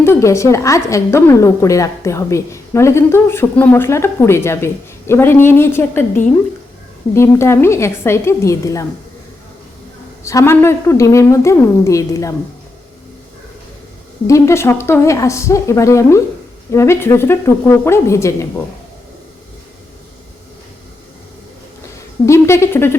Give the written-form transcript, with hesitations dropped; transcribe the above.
কিন্তু গ্যাসের আঁচ একদম লো করে রাখতে হবে, নাহলে কিন্তু শুকনো মশলাটা পুড়ে যাবে। এবারে নিয়ে নিয়েছি একটা ডিম, ডিমটা আমি এক সাইডে দিয়ে দিলাম। সামান্য একটু ডিমের মধ্যে নুন দিয়ে দিলাম। ডিমটা শক্ত হয়ে আসছে, এবারে আমি এভাবে ছোটো ছোটো টুকরো করে ভেজে নেব। ডিমটাকে ছোটো ছোটো।